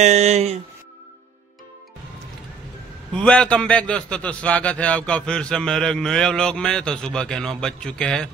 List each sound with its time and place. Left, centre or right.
0.0 s speech: right
3.1 s a man's voice: centre